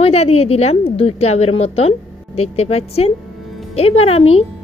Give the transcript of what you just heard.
ময়দা দিয়ে দিলাম 2 কাপের মতন, দেখতে পাচ্ছেন। এবার আমি